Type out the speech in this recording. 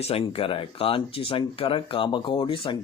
Sankara Kanchi Sankara Kamakoti Sankara.